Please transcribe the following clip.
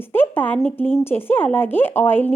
ప్యాన్ని clean చేసి అలాగే ఆయిల్ని.